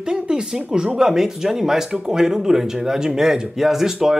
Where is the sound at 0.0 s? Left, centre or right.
Centre.